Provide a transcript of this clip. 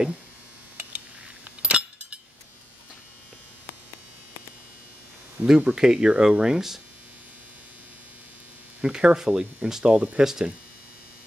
Lubricate your O-rings and carefully install the piston.